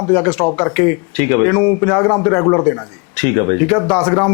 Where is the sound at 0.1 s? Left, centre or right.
Left.